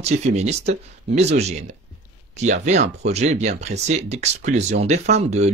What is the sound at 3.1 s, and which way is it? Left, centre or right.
Speech, right.